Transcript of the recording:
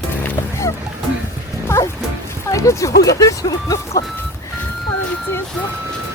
아, 이거 조개를 주는 거야. 아, 미치겠어.